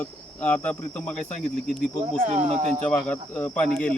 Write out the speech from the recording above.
आता प्रीतम काही सांगितलं की दीपक भोसले म्हणून त्यांच्या भागात पाणी गेले.